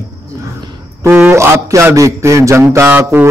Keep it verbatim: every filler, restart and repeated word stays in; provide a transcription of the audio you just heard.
तो आप क्या देखते हैं जनता को?